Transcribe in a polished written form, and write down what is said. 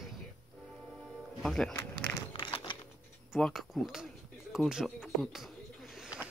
Okay. Work good. Good job, good.